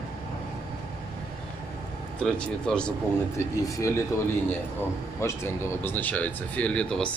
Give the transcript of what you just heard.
Третій этаж запомнити і фіолетова лінія. О, бачите, воно обозначається. Фіолетова.